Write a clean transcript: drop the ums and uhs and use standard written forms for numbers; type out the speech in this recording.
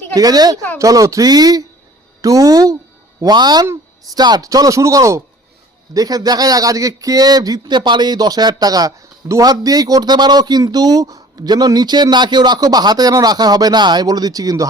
ঠিক আছে, চলো 3 2 1 স্টার্ট। চলো শুরু করো। দেখা যাক আজকে কে জিততে পারে এই 10,000 টাকা। দু হাত দিয়েই করতে পারো, কিন্তু যেন নিচে না কেউ রাখো বা হাতে যেন রাখা হবে না, আমি বলে দিচ্ছি কিন্তু।